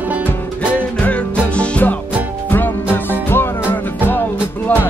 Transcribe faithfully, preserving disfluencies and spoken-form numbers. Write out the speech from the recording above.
Ain't heard the shop from the slaughter and the foul blood.